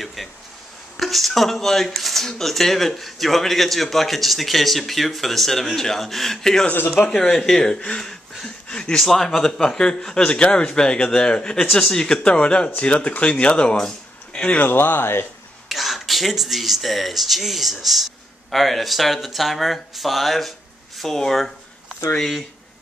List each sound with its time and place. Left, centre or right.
0.0 s a sound: centre
0.9 s speech: centre
9.0 s speech: centre
14.6 s speech: left
15.7 s speech: centre